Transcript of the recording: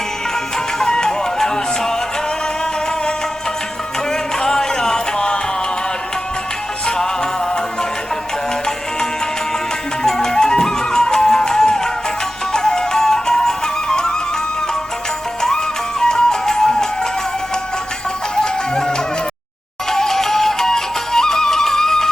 বলো কোথায় আমার সাধের প্যারিস?